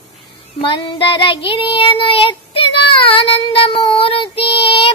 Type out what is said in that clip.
ಮಂದರಗಿರಿಯನ್ನು ಎತ್ತಿದ ಆನಂದ ಮೂರುತಿಯೇ.